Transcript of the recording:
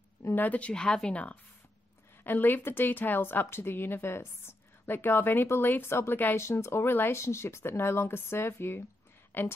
Know that you have enough. And leave the details up to the universe. Let go of any beliefs, obligations, or relationships that no longer serve you, and